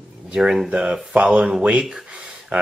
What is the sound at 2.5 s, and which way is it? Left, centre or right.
Speech, right.